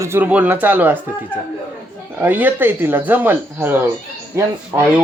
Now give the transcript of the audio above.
चुर बोलणं चालू असतं तिचं. येतंय तिला, जमल हळूहळू. अयो.